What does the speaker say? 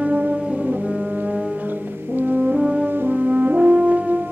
(no speech)